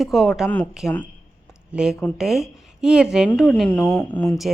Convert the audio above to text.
కోవటం ముఖ్యం. లేకుంటే ఈ రెండు నిన్ను ముంచే.